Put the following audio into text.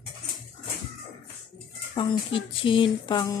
Pang kitchen, pang